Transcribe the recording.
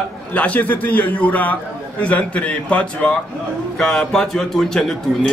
Laɣ shɛli ti ni yɛn yoora n-zaŋ tiri paati ŋɔ ka paati ŋɔ tooi chani tooni.